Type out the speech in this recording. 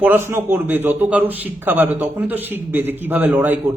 পড়াশুনো করবে, যত কারুর শিক্ষা বাড়বে, তখনই তো শিখবে যে কিভাবে লড়াই করতে।